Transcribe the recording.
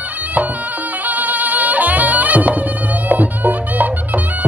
(no speech)